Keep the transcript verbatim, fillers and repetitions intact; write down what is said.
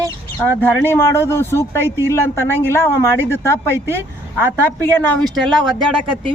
ಆ, ಧರಣಿ ಮಾಡೋದು ಸೂಕ್ತ ಐತಿ, ಇಲ್ಲ ಅಂತ ಅನ್ನಂಗಿಲ್ಲ. ಅವ ಮಾಡಿದ್ದು ತಪ್ಪೈತಿ. ಆ ತಪ್ಪಿಗೆ ನಾವು ಇಷ್ಟೆಲ್ಲ ಒದ್ದಾಡಕತ್ತೀವಿ.